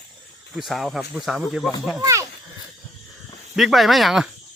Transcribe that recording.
ผู้สาวครับผู้สาวมาเก็บบัตร บิ๊กไบค์ไหมหยังอะ